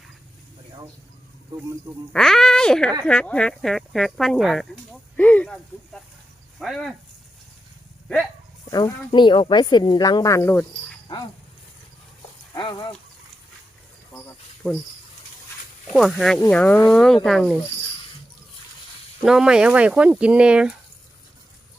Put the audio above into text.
เอา ตุ่มมันตุ่ม อ้ายหักหักหักหักหักพันหญ้า ไปไป เอ๊ะ เอานี่ออกไปเส้นหลังบ้านโลด เอา เอาเอา พอกัน พุ่น ขั้วหาอีหยังทางนี่ หน่อไม้เอาไว้คนกินแน่